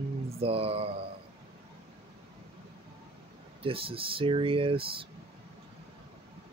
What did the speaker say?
The This is serious.